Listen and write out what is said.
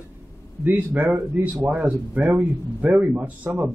These wires vary very much. Some are